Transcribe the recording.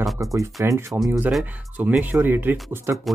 आपका कोई friend Xiaomi user है so make sure ये ट्रिक उस तक पहुंच।